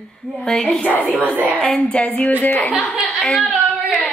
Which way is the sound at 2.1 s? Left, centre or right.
Left.